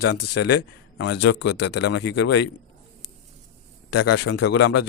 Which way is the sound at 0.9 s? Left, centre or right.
Left.